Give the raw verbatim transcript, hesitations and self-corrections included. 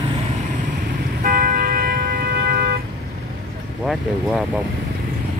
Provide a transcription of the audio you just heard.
Quá trời hoa bông.